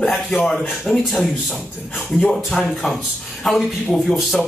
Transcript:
Backyard. Let me tell you something. When your time comes, how many people of you have